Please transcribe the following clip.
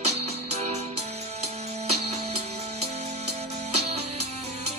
(no speech)